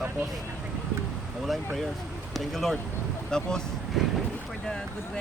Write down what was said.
Tapos, wala yung prayers. Thank you, Lord. Tapos, For the good.